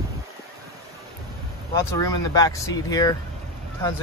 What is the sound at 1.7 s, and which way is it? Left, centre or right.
Speech, centre.